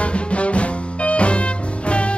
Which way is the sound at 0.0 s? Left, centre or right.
Left.